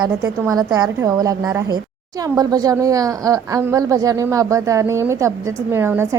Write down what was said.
आणि ते तुम्हाला तयार ठेवावं लागणार आहेत. अंमलबजावणीबाबत नियमित अपडेट्स मिळवण्यासाठी.